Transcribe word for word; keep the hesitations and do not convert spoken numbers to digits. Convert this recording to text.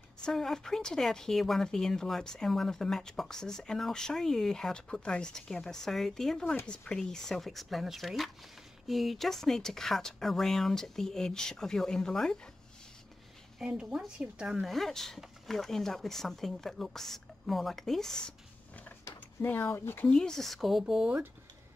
So I've printed out here one of the envelopes and one of the matchboxes, and I'll show you how to put those together. So the envelope is pretty self-explanatory. You just need to cut around the edge of your envelope, and once you've done that, you'll end up with something that looks more like this. Now you can use a scoreboard.